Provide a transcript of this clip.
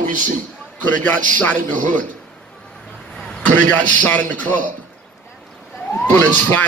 We see. Could have got shot in the hood. Could have got shot in the club. Bullets flying.